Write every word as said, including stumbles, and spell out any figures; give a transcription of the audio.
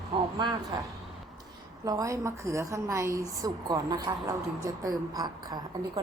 หอมมากค่ะ รอให้มะเขือข้างในสุกก่อนนะคะ เราถึงจะเติมผักค่ะ อันนี้ก็